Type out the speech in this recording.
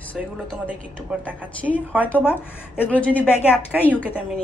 So এগুলো তোমাদেরকে একটু পর দেখাচ্ছি, হয়তোবা এগুলো যদি ব্যাগে আটকায় ইউকেতে আমি।